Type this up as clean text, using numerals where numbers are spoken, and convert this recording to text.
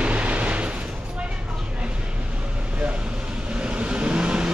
Yeah.